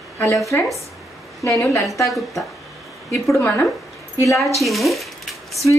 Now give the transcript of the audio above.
Hello friends, నేను లలితా గుప్తా. ఇప్పుడు మనం ఇలాచీని స్వీట్